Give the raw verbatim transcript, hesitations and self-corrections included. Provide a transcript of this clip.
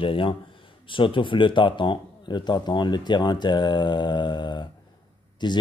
Surtout في le tartan le tartan le terrain تاع.